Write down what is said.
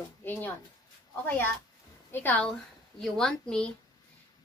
Yun yun. O kaya, ikaw, you want me,